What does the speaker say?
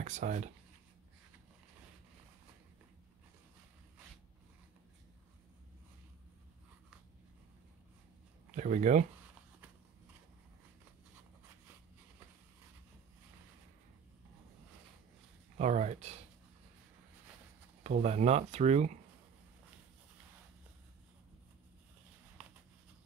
Side. There we go. All right. Pull that knot through.